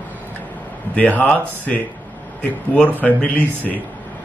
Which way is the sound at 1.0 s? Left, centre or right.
Centre.